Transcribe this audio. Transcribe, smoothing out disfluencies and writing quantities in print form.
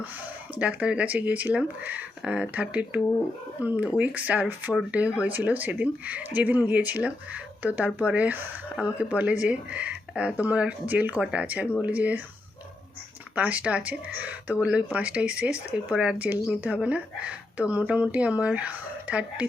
ডাক্তারের কাছে গিয়েছিলাম, 32 উইকস আর 4 ডে হয়েছিল সেদিন, যেদিন গিয়েছিলাম। তো তারপরে আমাকে বলে যে তোমার আর জেল কটা আছে? আমি বলি যে 5টা আছে। তো বললো ওই 5টাই শেষ, এরপরে আর জেল নিতে হবে না। তো মোটামুটি আমার 30।